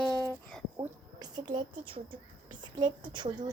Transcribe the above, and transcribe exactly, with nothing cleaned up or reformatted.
O bisikletli çocuk, bisikletli çocuğu.